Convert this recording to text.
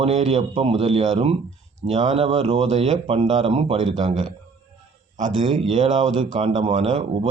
கோனேரியப்ப முதலியாரும் ஞானவரோதய பண்டாரமும் பாடியிருக்காங்க. அது ஏழாவது காண்டமான.